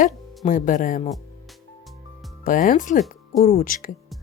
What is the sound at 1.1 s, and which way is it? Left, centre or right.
Music, centre.